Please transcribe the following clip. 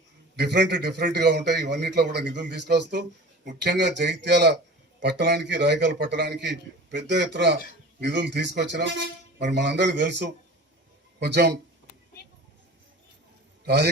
Different డిఫరెంట్గా ఉంటాయి. ఇవన్నిట్లో కూడా నిధులు తీసుకొస్తూ ముఖ్యంగా జగిత్యాల పట్టణానికి, రాయికల్ పట్టణానికి పెద్ద ఎత్తున నిధులు తీసుకొచ్చినాం. మరి మనందరికీ తెలుసు, కొంచెం.